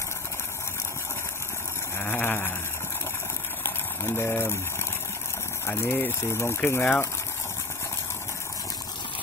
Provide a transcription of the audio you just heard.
เหมือนเดิม อันนี้4:30แล้ว